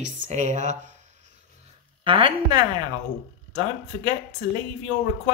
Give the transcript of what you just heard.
Here. And now, don't forget to leave your request.